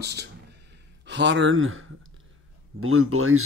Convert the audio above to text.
Hotern Blue Blaze.